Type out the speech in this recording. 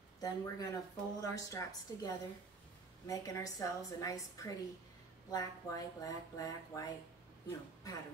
Then we're going to fold our straps together, making ourselves a nice pretty black, white, black, black, white, pattern.